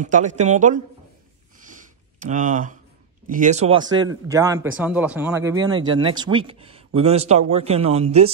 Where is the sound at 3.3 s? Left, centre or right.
Right.